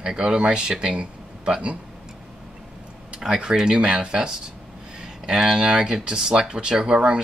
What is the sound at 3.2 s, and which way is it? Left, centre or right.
Speech, centre.